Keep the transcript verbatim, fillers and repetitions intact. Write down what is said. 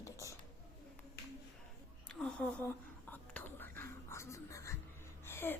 Aha, aptallar. Aslında ben hep.